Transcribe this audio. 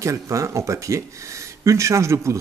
Calepin en papier, une charge de poudre.